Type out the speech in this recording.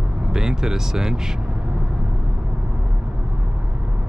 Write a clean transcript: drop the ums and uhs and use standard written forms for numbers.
Bem interessante.